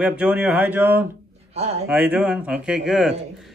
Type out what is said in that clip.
We have Joan here. Hi, Joan. Hi. How you doing? Okay, good. Okay.